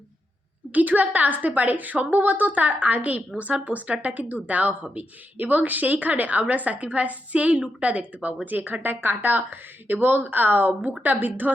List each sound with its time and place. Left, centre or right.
0.7 s a woman's voice: right